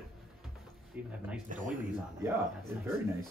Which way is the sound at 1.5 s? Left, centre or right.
Right.